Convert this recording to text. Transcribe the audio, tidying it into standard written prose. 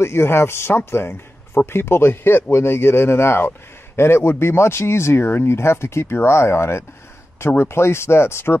That you have something for people to hit when they get in and out. And it would be much easier, and you'd have to keep your eye on it, to replace that strip.